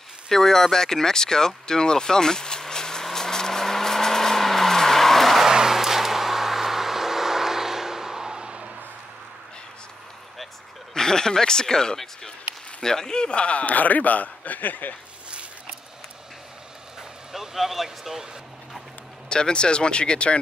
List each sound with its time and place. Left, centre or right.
0.3 s a sound: centre
5.4 s vehicle: centre
11.0 s speech: centre; by 15.0 s left
17.3 s speech: centre
19.2 s speech: left